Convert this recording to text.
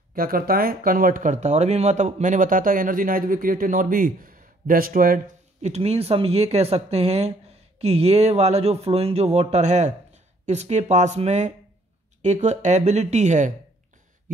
क्या करता है? कन्वर्ट करता है। और अभी मतलब मैंने बताया था energy neither be created nor be destroyed. It means हम ये कह सकते हैं कि ये वाला जो फ्लोइंग जो वाटर है, इसके पास में एक एबिलिटी है।